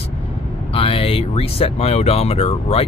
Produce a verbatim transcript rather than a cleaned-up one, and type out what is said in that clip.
I reset my odometer right